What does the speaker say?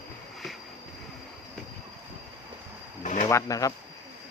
อยู่ในวัดนะครับ